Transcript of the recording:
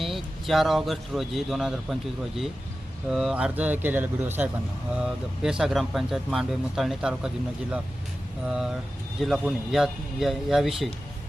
4 August रोजी 2025 रोजी अर्ज केलेला BDO साहेबांना, पेसा ग्रामपंचायत, मांडवे मुथाळणे, तालुका जुन्नर, जिल्हा पुणे याविषयी.